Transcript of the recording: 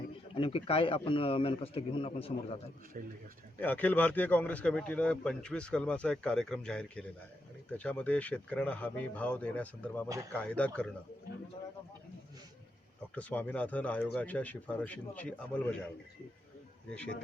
आणि नेमके काय आपण मॅनिफेस्टो घेऊन आपण समोर जात आहे? अखिल भारतीय काँग्रेस कमिटीनं 25 कलमाचा एक कार्यक्रम जाहीर केलेला आहे आणि त्याच्यामध्ये शेतकऱ्यांना हमी भाव देण्यासंदर्भामध्ये कायदा करणं, डॉक्टर स्वामीनाथन आयोगाच्या शिफारशींची अंमलबजावणी, म्हणजे शेती.